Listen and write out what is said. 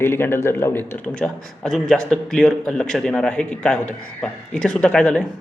Daily candle जर लावले तर तुमच्या अजून जास्त क्लिअर लक्षात येणार आहे की काय होतं. पहा, इथे सुद्धा काय झालं आहे?